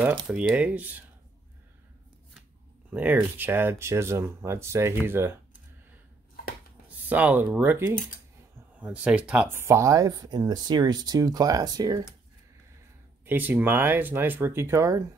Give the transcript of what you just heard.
Up for the A's. There's Chad Chisholm. I'd say he's a solid rookie. I'd say top 5 in the Series 2 class here. Casey Mize, nice rookie card.